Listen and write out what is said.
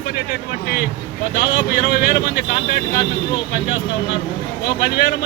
అనేటటువంటి దాదాపు 20,000 మంది కాంట్రాక్ట్ కార్మికులు పనిచేస్తూ ఉన్నారు. ఒక 10,000.